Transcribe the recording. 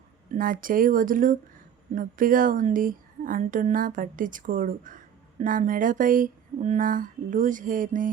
నా చేయి వదులు, నొప్పిగా ఉంది అంటున్నా పట్టించుకోడు. నా మెడపై ఉన్న లూజ్ హెయిర్ని.